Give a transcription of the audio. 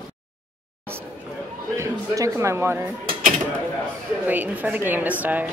Drinking my water, waiting for the game to start.